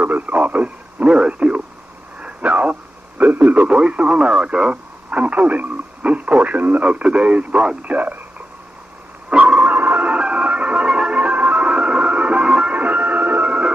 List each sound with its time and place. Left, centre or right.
0.0 s a man's voice: right
1.0 s speech: centre
2.2 s a sound: right
3.5 s speech: right
9.3 s music: right
12.7 s music: right
13.5 s music: right